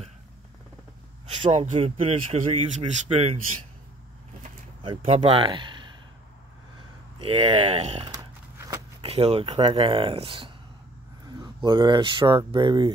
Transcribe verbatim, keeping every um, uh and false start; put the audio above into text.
Strong to the finish because it eats me spinach. Like Popeye. Yeah. Killer crackers. Look at that shark, baby.